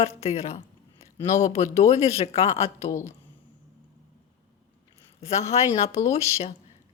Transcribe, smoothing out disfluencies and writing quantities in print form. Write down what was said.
Квартира в новобудові ЖК «Атол». Загальна площа.